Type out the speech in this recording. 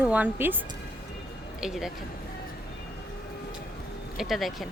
One piece, এই যে দেখেন, এটা দেখেন।